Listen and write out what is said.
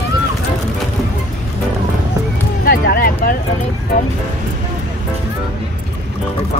না, যারা একবার অনেক কম।